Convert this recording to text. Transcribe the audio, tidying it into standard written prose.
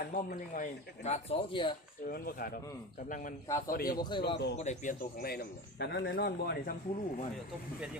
ม่อมมันยังไง ขาดสองเทีย เออมันบ่ขาดดอกกำลังมัน ขาดสองเทียบ่เคยว่าบ่ได้เปลี่ยนตัวข้างในนำน่ะ แต่นั้นแน่นอนบ่นี่ซ้ำผู้รู้มัน เดี๋ยวต้องเปลี่ยน